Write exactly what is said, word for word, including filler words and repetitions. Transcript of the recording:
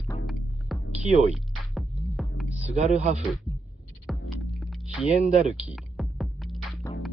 キオイ、スガルハフ、ヒエンダルキ。